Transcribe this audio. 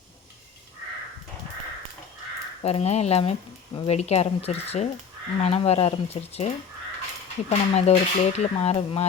பாருங்கள், எல்லாமே வெடிக்க ஆரம்பிச்சிருச்சு, மணம் வர ஆரம்பிச்சிருச்சு. இப்போ நம்ம இதை ஒரு பிளேட்டில்.